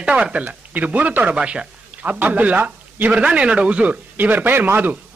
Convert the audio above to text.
கெட்ட வார்த்தை இல்ல, இது பூதத்தோட பாஷை. அப்துல்லா, இவர் தான் என்னோட உசூர். இவர் பெயர் மாது.